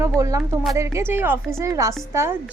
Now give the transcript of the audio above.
বললাম তোমাদেরকে যে এই অফিসের রাস্তা।